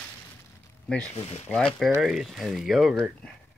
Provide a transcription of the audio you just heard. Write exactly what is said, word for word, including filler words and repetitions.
Mixed with the blackberries and the yogurt.